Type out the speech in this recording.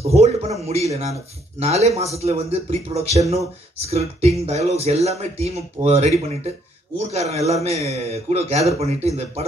Hold பண்ண முடியல. நான் 4 மாசத்துல வந்து ப்ரீ ப்ரொடக்ஷனும் ஸ்கிரிப்டிங், டயலாக்ஸ் எல்லாமே டீம் ரெடி பண்ணிட்டு, ஊர்க்காரங்க எல்லாருமே கூட கேதர் பண்ணிட்டு இந்த படம்.